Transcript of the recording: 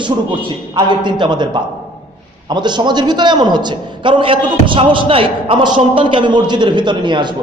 শুরু করছি, আগের তিনটা আমাদের বাদ। আমাদের সমাজের ভিতরে এমন হচ্ছে, কারণ এতটুকু সাহস নাই আমার সন্তানকে আমি মসজিদের ভিতরে নিয়ে আসবো।